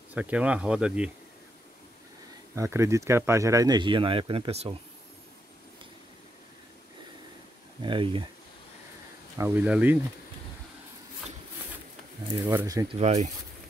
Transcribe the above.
Isso aqui é uma roda de... Eu acredito que era para gerar energia na época, né, pessoal? É aí. A William ali, né? Aí agora a gente vai.